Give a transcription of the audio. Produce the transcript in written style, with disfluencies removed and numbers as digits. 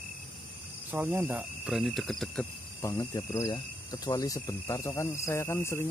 Soalnya ndak berani deket-deket banget ya bro ya, kecuali sebentar. Soalnya kan saya kan sering.